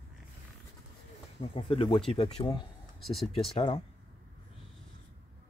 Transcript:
Donc en fait le boîtier papillon, c'est cette pièce là.